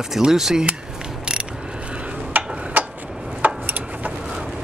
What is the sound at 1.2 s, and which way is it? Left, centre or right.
Mechanisms, right.